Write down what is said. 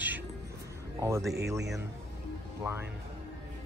All of the Alien line.